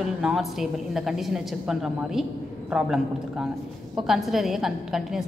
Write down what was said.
Not stable, இந்த கண்டிஷனை check பண்ணுற மாதிரி ப்ராப்ளம் கொடுத்துருக்காங்க. இப்போ கன்சிடர் ஏ கண்டினியூஸ்.